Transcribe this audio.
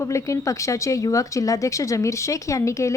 Republican पक्षाचे युवक जिल्हाध्यक्ष जमीर शेख यांनी केले.